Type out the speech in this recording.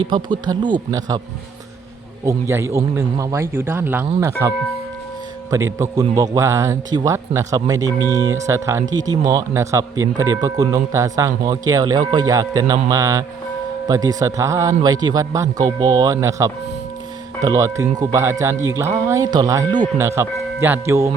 พระพุทธรูปนะครับ องค์ใหญ่องค์หนึ่งมาไว้อยู่ด้านหลังนะครับ พระเดชพระคุณบอกว่าที่วัดนะครับไม่ได้มีสถานที่ที่เหมาะนะครับเป็นพระเดชพระคุณหลวงตาสร้างหอแก้วแล้วก็อยากจะนำมา ประดิษฐานไว้ที่วัดบ้านเกาบอนะครับ ตลอดถึงครูบาอาจารย์อีกหลายต่อหลายรูปนะครับญาติโยม